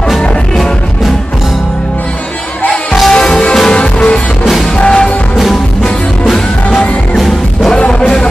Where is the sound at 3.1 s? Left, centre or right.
Centre.